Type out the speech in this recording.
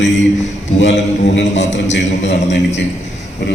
ഈ പൂവാലൻ റോളുകൾ മാത്രം ചെയ്തുകൊണ്ട് നടന്ന എനിക്ക് ഒരു